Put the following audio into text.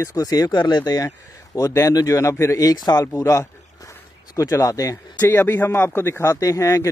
इसको सेव कर लेते हैं और then जो है ना फिर एक साल पूरा इसको चलाते हैं। चलिए अभी हम आपको दिखाते हैं कि।